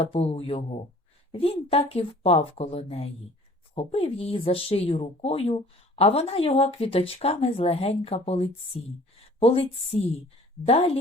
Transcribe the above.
Полу його. Він так і впав коло неї, вхопив її за шию рукою, а вона його квіточками злегенька по лиці, по лиці, далі.